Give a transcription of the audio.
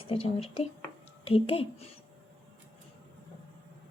त्याच्यावरती. ठीक आहे.